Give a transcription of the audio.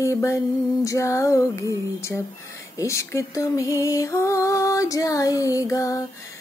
बन जाओगी जब इश्क तुम्हें हो जाएगा।